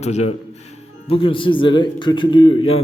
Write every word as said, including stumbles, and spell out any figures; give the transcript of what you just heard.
Hoca. Bugün sizlere kötülüğü yani